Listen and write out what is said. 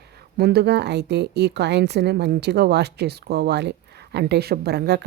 ముందుగా అయితే ఈ కాయిన్స్ని మంచిగా వాష్ చేసుకోవాలి. అంటే శుభ్రంగా.